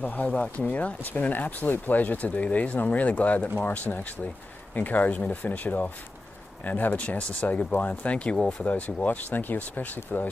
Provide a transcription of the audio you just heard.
Hobart Commuter. It's been an absolute pleasure to do these, and I'm really glad that Morrison actually encouraged me to finish it off and have a chance to say goodbye. And thank you all for those who watched. Thank you especially for those